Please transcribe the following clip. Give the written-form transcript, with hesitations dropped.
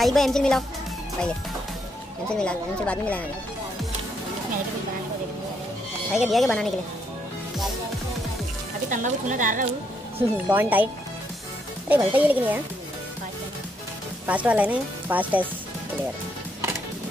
भाई एमसील मिलाओ भाई, एमसील मिला, एमसील बाद में मिलाएंगे। भाई क्या दिया क्या बनाने के लिए? अभी तंबाकू चूना डाल रहा हूँ। Bond tight. अरे भलता ही है लेकिन यार फास्ट वाला है ना, fastest player.